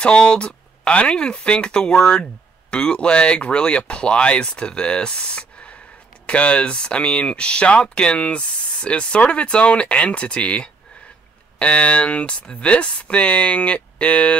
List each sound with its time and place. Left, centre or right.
0.0 s speech: centre